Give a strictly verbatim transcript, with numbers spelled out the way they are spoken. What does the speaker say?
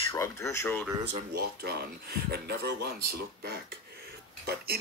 Shrugged her shoulders and walked on, and never once looked back. But in